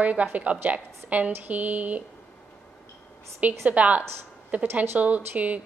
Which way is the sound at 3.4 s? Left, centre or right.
Right.